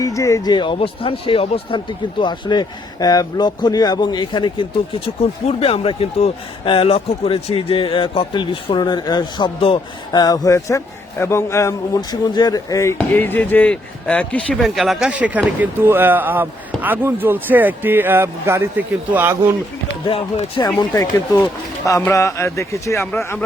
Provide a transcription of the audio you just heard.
যে যে অবস্থান, সেই অবস্থানটি কিন্তু আসলে লক্ষণীয় এবং এখানে কিন্তু কিছুক্ষণ পূর্বে আমরা কিন্তু লক্ষ্য করেছি যে ককটেল বিস্ফোরণের শব্দ হয়েছে এবং মুন্সিগঞ্জের এই যে যে কৃষি ব্যাংক এলাকা, সেখানে কিন্তু আগুন জ্বলছে, একটি গাড়িতে কিন্তু আগুন দেওয়া হয়েছে, এমনটাই কিন্তু আমরা দেখেছি। আমরা।